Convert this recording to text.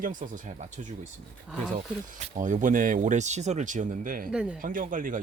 신경 써서 잘 맞춰주고 있습니다. 그래서 요번에 올해 시설을 지었는데 네네. 환경 관리가.